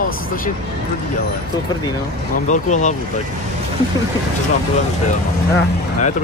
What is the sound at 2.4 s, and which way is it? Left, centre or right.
Speech, left.